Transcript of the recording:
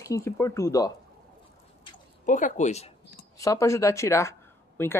Aqui por tudo, ó. Pouca coisa. Só para ajudar a tirar o encarniço.